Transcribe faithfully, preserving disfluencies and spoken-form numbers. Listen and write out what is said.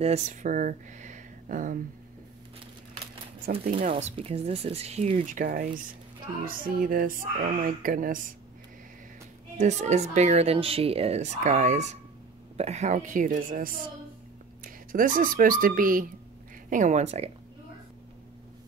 This for um, something else, because this is huge, guys. Do you see this? Oh my goodness. This is bigger than she is, guys. But how cute is this? So this is supposed to be, hang on one second.